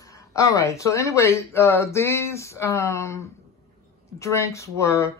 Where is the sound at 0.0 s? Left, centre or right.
Centre.